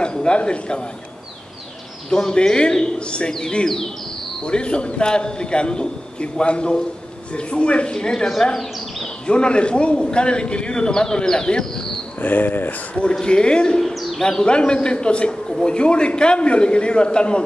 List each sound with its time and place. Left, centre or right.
0.0 s a man's voice: left
2.0 s a man's voice: centre
3.6 s speech: centre
4.5 s a man's voice: left
9.3 s a man's voice: left
12.2 s speech: left
13.2 s a man's voice: left
13.7 s speech: centre
14.2 s a man's voice: left